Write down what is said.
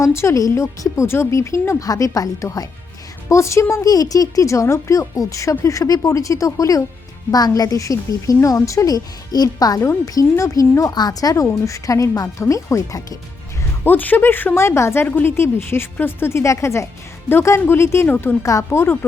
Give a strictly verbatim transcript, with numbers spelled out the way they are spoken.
অঞ্চলে লক্ষ্মী পুজো বিভিন্নভাবে পালিত হয়। পশ্চিমবঙ্গে এটি একটি জনপ্রিয় উৎসব হিসেবে পরিচিত হলেও বাংলাদেশের বিভিন্ন অঞ্চলে এর পালন ভিন্ন ভিন্ন আচার ও অনুষ্ঠানের মাধ্যমে হয়ে থাকে। উৎসবের সময় বাজারগুলিতে বিশেষ প্রস্তুতি দেখা যায়। দোকানগুলিতে নতুন কাপড় ও।